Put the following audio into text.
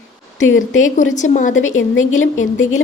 തീർത്ഥയെക്കുറിച്ച് മാധവി എന്നെങ്കിലും എന്തെങ്കിലും